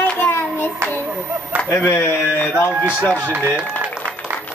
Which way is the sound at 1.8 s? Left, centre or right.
Left.